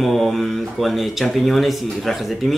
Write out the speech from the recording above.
Con champiñones y rajas de pimienta.